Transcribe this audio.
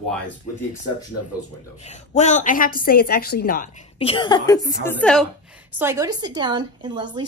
Wise, with the exception of those windows. Well, I have to say it's actually not, because so I go to sit down and Leslie.